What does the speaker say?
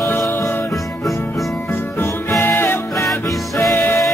O meu travesseiro.